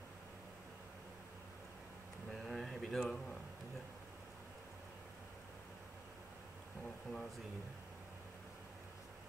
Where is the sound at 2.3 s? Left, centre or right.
Centre.